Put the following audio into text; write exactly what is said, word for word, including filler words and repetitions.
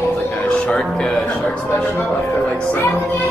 Like a shark, uh, shark special after like seven.